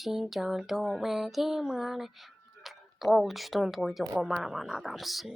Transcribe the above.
Dol düştün doydun aman aman adamsın.